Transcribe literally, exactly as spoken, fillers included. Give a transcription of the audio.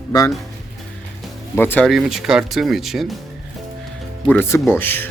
Ben bataryamı çıkarttığım için burası boş.